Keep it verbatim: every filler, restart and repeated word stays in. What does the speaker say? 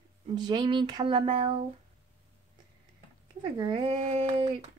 Jamie Calamel. These are great.